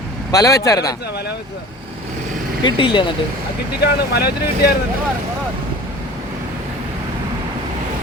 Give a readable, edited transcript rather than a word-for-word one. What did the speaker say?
വല വെച്ചായിരുന്നാ? വല വെച്ചതാ. കിട്ടിയില്ല എന്നിട്ട്? കിട്ടിക്കാണും, വല വെച്ചിട്ട് കിട്ടിയായിരുന്നു.